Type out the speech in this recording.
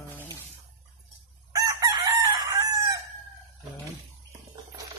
Yan.